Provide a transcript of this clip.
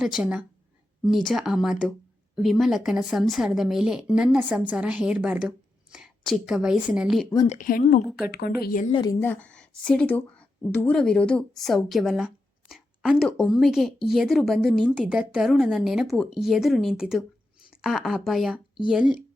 ಚೆನ್ನ, ನಿಜ ಆ ಮಾತು. ವಿಮಲಕ್ಕನ ಸಂಸಾರದ ಮೇಲೆ ನನ್ನ ಸಂಸಾರ ಹೇರಬಾರ್ದು. ಚಿಕ್ಕ ವಯಸ್ಸಿನಲ್ಲಿ ಒಂದು ಹೆಣ್ಮಗು ಕಟ್ಕೊಂಡು ಎಲ್ಲರಿಂದ ಸಿಡಿದು ದೂರವಿರೋದು ಸೌಖ್ಯವಲ್ಲ. ಅಂದು ಒಮ್ಮೆಗೆ ಎದುರು ಬಂದು ನಿಂತಿದ್ದ ತರುಣನ ನೆನಪು ಎದುರು ನಿಂತಿತು. ಆ ಅಪಾಯ ಎಲ್ಲಿ.